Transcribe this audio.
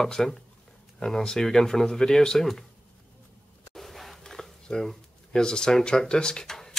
Boxing, and I'll see you again for another video soon. So here's the soundtrack disc.